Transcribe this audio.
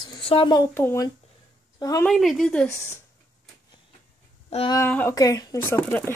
So I'm gonna open one. So how am I gonna do this? Okay, let's open it.